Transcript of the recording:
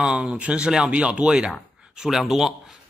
存世量比较多一点，数量多。